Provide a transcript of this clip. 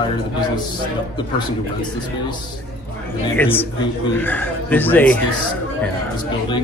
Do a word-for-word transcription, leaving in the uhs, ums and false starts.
The business, the, the person who rents the space, the man It's- who, who, who, who rents this is a- this, yeah. this building.